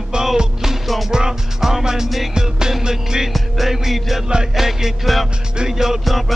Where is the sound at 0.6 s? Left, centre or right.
Centre.